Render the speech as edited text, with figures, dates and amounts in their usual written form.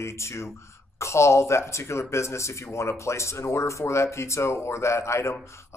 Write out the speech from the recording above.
To call that particular business if you want to place an order for that pizza or that item.